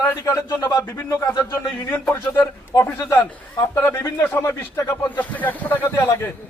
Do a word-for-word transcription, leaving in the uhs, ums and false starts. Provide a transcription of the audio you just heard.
ID কার্ডের জন্য বা বিভিন্ন কাজের জন্য ইউনিয়ন পরিষদের অফিসে যান, আপনারা বিভিন্ন সময় বিশ টাকা, পঞ্চাশ টাকা, একশো টাকা দেওয়া লাগে।